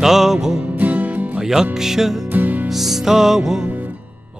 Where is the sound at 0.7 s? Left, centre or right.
Right.